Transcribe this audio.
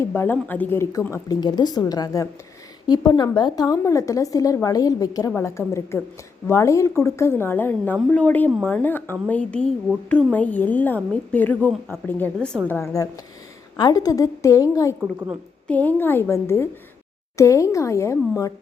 பலம் அதிகரிக்கும் அப்படிங்கிறது சொல்கிறாங்க. இப்போ நம்ம தாம்பூலத்தில் சிலர் வளையல் வைக்கிற வழக்கம் இருக்குது. வளையல் கொடுக்கறதுனால நம்மளுடைய மன அமைதி, ஒற்றுமை எல்லாமே பெருகும் அப்படிங்கிறது சொல்கிறாங்க. அடுத்தது தேங்காய் கொடுக்கணும். தேங்காய் வந்து தேங்காயை.